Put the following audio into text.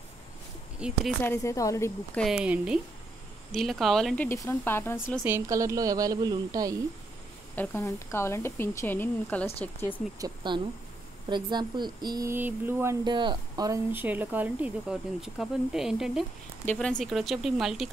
ఈ 3 శారీస్ అయితే already book అయ్యాయండి. దీనిలో కావాలంటే డిఫరెంట్ ప్యాటర్న్స్లో సేమ్ కలర్లో అవైలబుల్ ఉంటాయి. ఎవరికైనా కావాలంటే పింక్ చేయండి, నేను కలర్స్ చెక్ చేసి మీకు చెప్తాను. ఫర్ ఎగ్జాంపుల్ ఈ blue and orange షేడ్లో కావాలంటే ఇది ఒకటి ఉంది. కాబట్టి ఏంటంటే డిఫరెన్స్ ఇక్కడ వచ్చేప్పటికి మల్టీ.